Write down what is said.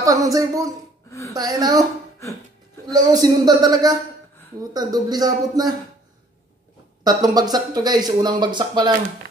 Ng sa'yo, tayo na oh. Wala, oh, sinundan talaga. Puta, doble sapot na. Tatlong bagsak to guys. Unang bagsak pa lang.